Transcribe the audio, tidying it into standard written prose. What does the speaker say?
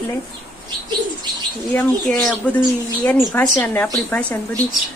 એટલે એમ કે બધું એની ભાષા ને આપણી ભાષા ને બધી.